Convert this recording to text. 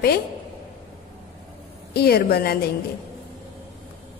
पे ईयर बना देंगे।